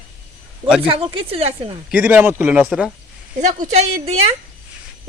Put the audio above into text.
গরু ছাগল কিচ্ছু যাচ্ছে না। কি দিয়ে মেরামত করলেন রাস্তাটা? এসব কুচাই ইট দিয়ে।